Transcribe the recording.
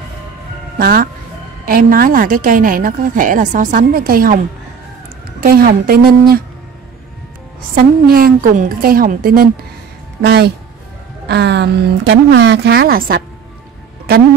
Đó, em nói là cái cây này nó có thể là so sánh với cây hồng Tây Ninh nha, sánh ngang cùng cái cây hồng Tây Ninh. Đây, cánh hoa khá là sạch, cánh.